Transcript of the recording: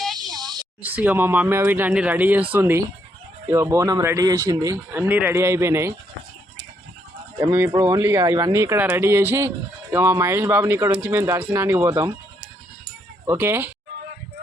ఇక మా మమ్మీ వీటిని అన్నీ రెడీ చేస్తుంది. ఇక బోనం రెడీ చేసింది, అన్నీ రెడీ అయిపోయినాయి. ఇక మేము ఇప్పుడు ఓన్లీ ఇవన్నీ ఇక్కడ రెడీ చేసి ఇక మా మహేష్ బాబుని ఇక్కడ ఉంచి మేము దర్శనానికి పోతాం. ఓకే.